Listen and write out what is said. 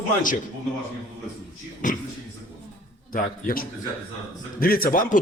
Обманщик. Повноваження голови суду чітко визначені законом. Так, якщо Можете взяти за Дивіться, вам.